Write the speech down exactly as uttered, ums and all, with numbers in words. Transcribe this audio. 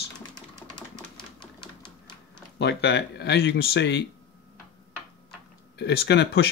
Like that. As you can see, it's gonna push